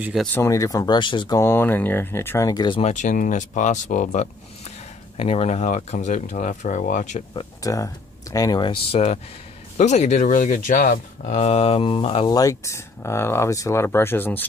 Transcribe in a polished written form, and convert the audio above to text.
You got so many different brushes going, and you're trying to get as much in as possible, but I never know how it comes out until after I watch it. But anyways, looks like you did a really good job. I liked, obviously, a lot of brushes and